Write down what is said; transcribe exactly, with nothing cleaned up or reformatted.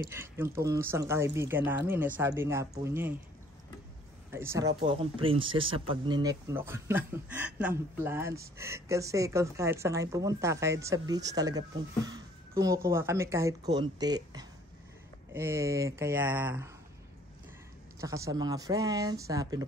Yung pong isang kaibigan namin, eh, sabi nga po niya eh, isa raw po akong princess sa pagnineknok ng, ng plants. Kasi kahit sa ngayon pumunta, kahit sa beach, talaga pong kumukuha kami kahit konti. Eh, kaya, tsaka sa mga friends na pinupunta.